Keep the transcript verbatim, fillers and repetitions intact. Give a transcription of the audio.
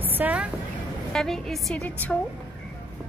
Så er vi i City to.